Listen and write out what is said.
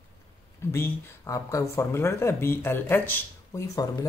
B आपका वो formula रहता है BLH, वही फॉर्मूला।